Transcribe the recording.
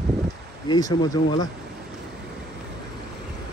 यहीँसम्म जाउँ होला।